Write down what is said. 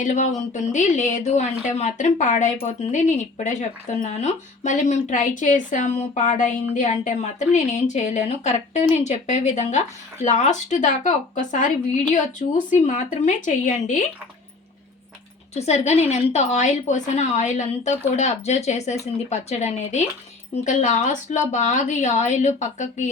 నిల్వ ఉంటుంది. లేదు అంటే మాత్రం పాడైపోతుంది. నేను ఇప్పుడే చెప్తున్నాను. మళ్ళీ మేము ట్రై చేసాము పాడైంది అంటే మాత్రం నేనేం చేయలేను. కరెక్ట్గా నేను చెప్పే విధంగా లాస్ట్ దాకా ఒక్కసారి వీడియో చూసి మాత్రమే చెయ్యండి. చూసారుగా నేను ఎంత ఆయిల్ పోసానో ఆయిల్ అంతా కూడా అబ్జర్వ్ చేసేసింది పచ్చడి అనేది. ఇంకా లాస్ట్లో బాగా ఈ ఆయిల్ పక్కకి.